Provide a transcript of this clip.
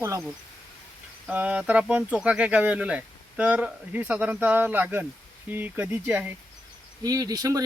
कोल्हापूर. तर आपण चोकाक या गावी आलेलो आहे. तर ही साधारणतः लागण ही कधीची आहे? ही डिसेंबर.